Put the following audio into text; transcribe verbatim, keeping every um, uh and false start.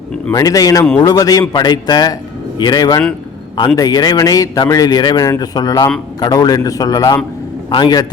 மனித இனம் முழுவதையும் படைத்த இறைவன். அந்த இறைவனை தமிழில் இறைவன் என்று சொல்லலாம், கடவுள் என்று சொல்லலாம், ஆங்கிலத்தில்.